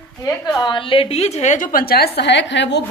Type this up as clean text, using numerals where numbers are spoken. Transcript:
एक लेडीज है जो पंचायत सहायक है, वो।